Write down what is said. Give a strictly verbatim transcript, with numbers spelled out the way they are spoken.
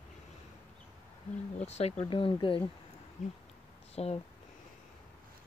Looks like we're doing good. So.